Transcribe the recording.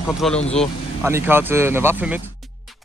Kontrolle und so. Annika hatte eine Waffe mit.